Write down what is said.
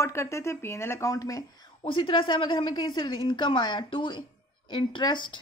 करते थे? PNL account में। उसी तरह से हम अगर हमें कहीं से इनकम आया, टू इंटरेस्ट।